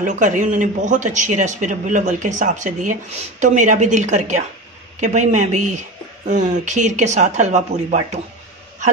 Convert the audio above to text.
कर रही हूँ, उन्होंने बहुत अच्छी रेसिपी रबीउल अव्वल के हिसाब से दी है, तो मेरा भी दिल कर गया कि भाई मैं भी खीर के साथ हलवा पूरी बांटूँ।